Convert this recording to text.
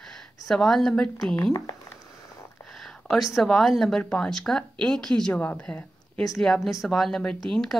सवाल नंबर 3 और सवाल नंबर 5 का एक ही जवाब है, इसलिए आपने सवाल नंबर 3 का।